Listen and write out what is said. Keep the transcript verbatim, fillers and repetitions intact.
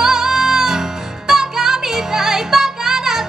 バカみたいバカだ。